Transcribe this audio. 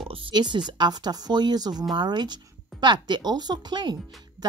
This is after 4 years of marriage, but they also claim that